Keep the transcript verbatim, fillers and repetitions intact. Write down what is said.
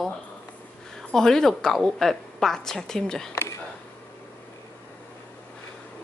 哦，佢呢度九誒八尺添啫。